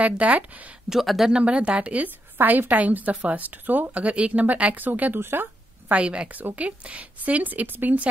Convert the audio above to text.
That जो other number है that is 5 times the first. So अगर एक नंबर x हो गया, दूसरा 5x. Okay, since it's been said.